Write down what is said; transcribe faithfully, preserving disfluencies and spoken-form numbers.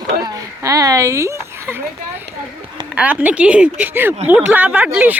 High. আর আপনি কি বুটলা বাটলি?